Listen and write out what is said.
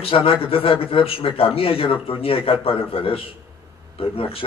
Ξανά και δεν θα επιτρέψουμε καμία γενοκτονία ή κάτι παρεμφερές. Πρέπει να